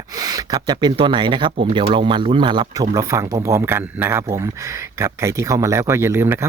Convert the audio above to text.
ครับจะเป็นตัวไหนนะครับผมเดี๋ยวเรามาลุ้นมารับชมรับฟังพร้อม ๆ กันนะครับผมครับใครที่เข้ามาแล้วก็อย่าลืมนะครับ